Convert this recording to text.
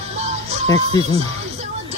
Next season.